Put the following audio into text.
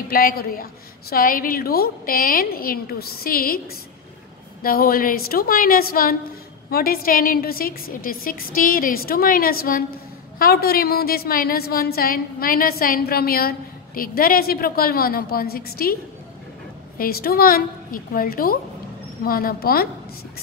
Multiply करूया. So I will do 10 into 6 the whole raised to minus 1. What is 10 into 6? It is 60 raised to minus 1. How to remove this minus 1 sign, minus sign from here? Take the reciprocal, 1 upon 60 raised to 1 equal to 1 upon 60.